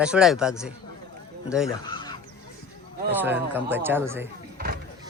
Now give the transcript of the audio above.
રસોડા વિભાગ છે, જોઈ લો, રસોડાનું કામકાજ ચાલુ છે.